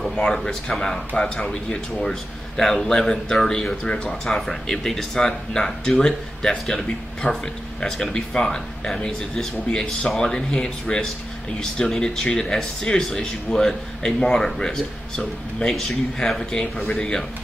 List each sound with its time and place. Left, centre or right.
0.1 s speech: centre
16.7 s speech: left
17.0 s speech: centre